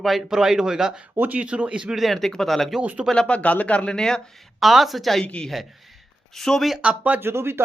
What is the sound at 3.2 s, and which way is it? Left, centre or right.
Speech, left.